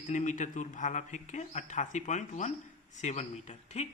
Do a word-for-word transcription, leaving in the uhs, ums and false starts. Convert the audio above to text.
कितने मीटर दूर भाला फेंक के? अट्ठासी point one seven metre, ठीक।